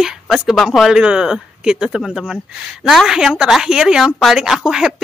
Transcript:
Pas ke Bang Holil gitu teman-teman. Nah, yang terakhir yang paling aku happy.